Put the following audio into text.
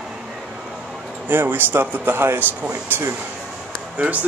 Yeah, we stopped at the highest point too. There's the